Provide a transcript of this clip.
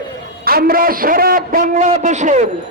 আমরা সারা বাংলাদেশের।